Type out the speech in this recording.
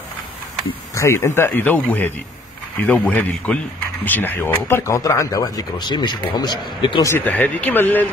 تخيل انت يذوبوا هذه الكل باش ينحيوها. و par contre عندها واحد les crochets ما يشوفوهمش، les crochets تاع هذه كيما.